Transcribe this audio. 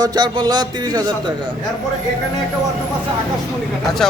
চার পাল্লা 30,000 টাকা। এরপরে এখানে একটা ওয়ার্ডরোব আছে আকাশমণি কাঠ। আচ্ছা।